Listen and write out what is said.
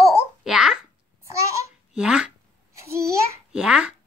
Ja. 3. Ja. 4. Ja.